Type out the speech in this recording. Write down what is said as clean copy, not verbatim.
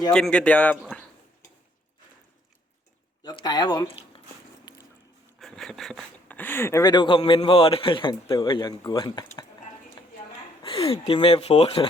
กินก๋วยเตี๋ยวครับ เดี๋ยวไก่ครับผม ไปดูคอมเมนต์พ่อด้วยอย่างตัวอย่างกวน ที่แม่โพสต์